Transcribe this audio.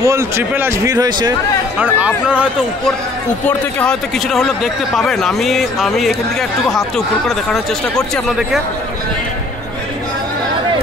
Triple আজ ভিড় হয়েছে। আর আপনারা হয়তো উপর থেকে হয়তো কিছুটা হলেও দেখতে পাবেন। আমি এখান থেকে একটু হাতটা উপর করে দেখানোর চেষ্টা করছি আপনাদেরকে।